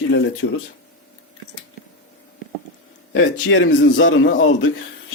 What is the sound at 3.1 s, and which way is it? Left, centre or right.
A man's voice, left.